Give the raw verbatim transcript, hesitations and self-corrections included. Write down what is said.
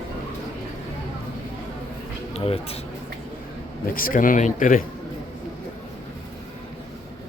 Evet. Meksika'nın renkleri.